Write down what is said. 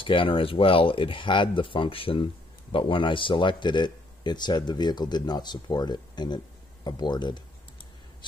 Scanner as well, it had the function, but when I selected it, it said the vehicle did not support it, and it aborted.